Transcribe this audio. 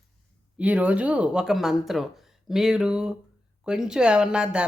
ఈరోజు ఒక మంత్రం. మీరు కొంచెం ఏమన్నా.